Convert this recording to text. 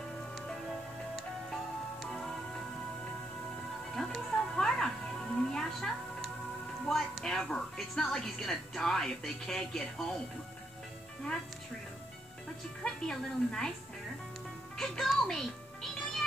Don't be so hard on him, Inuyasha. Whatever. It's not like he's gonna die if they can't get home. That's true. But you could be a little nicer. Kagome! Inuyasha!